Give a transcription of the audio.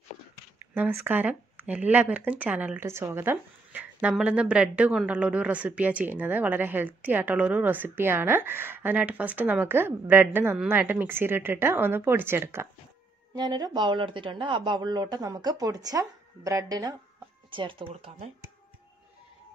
നമസ്കാരം, എല്ലാവർക്കും ചാനലിലോട്ട് സ്വാഗതം. നമ്മളിന്ന് ബ്രെഡ് കൊണ്ടുള്ളൊരു റെസിപ്പിയാണ് ചെയ്യുന്നത്. വളരെ ഹെൽത്തി ആയിട്ടുള്ളൊരു റെസിപ്പിയാണ്. അതിനായിട്ട് ഫസ്റ്റ് നമുക്ക് ബ്രെഡ് നന്നായിട്ട് മിക്സിയിലിട്ടിട്ട് ഒന്ന് പൊടിച്ചെടുക്കാം. ഞാനൊരു ബൗൾ എടുത്തിട്ടുണ്ട്. ആ ബൗളിലോട്ട് നമുക്ക് പൊടിച്ച ബ്രെഡിനെ ചേർത്ത് കൊടുക്കാമേ.